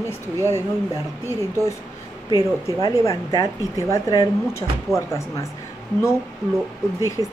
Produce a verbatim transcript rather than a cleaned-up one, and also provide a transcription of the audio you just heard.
Estudiar, de no invertir en todo eso, pero te va a levantar y te va a traer muchas puertas más. No lo dejes.